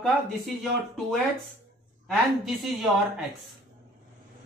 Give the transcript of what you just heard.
This is your 2x and this is your x.